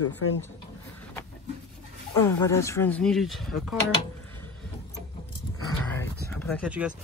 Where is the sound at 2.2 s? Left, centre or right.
Centre.